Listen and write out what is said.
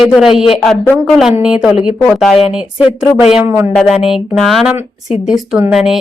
ఎదురయ్యే అడ్డంకులన్నీ తొలగిపోతాయని, శత్రు భయం ఉండదని, జ్ఞానం సిద్ధిస్తుందని.